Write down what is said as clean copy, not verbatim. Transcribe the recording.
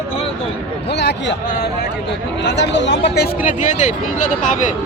ধরে একই। চাচা, আমি তো নাম্বারটা স্ক্রিনে দিয়ে দেই, ফোন দিলে তো পাবে।